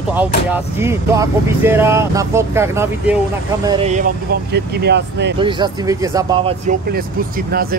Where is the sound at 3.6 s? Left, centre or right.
Right.